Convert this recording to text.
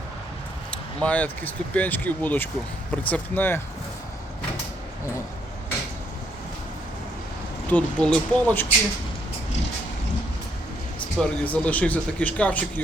Має такі ступенечки в будочку, прицепне. Ага. Тут були полочки. Спереді залишився такий шкафчик.